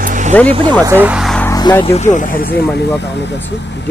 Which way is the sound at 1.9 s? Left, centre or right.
Left.